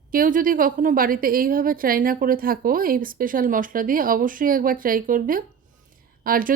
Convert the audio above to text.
কেউ যদি কখনো বাড়িতে এইভাবে ট্রাই না করে থাকো এই স্পেশাল মশলা দিয়ে, অবশ্যই একবার ট্রাই করবে। আর যদি